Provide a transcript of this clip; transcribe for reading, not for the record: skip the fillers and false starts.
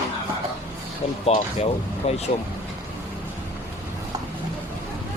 ต้นปอกเดี๋ยวค่อยชม